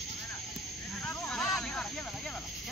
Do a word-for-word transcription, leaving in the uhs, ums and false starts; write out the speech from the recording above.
Llévala, llévala, llévala.